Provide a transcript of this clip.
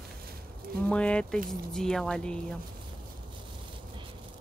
Мы это сделали.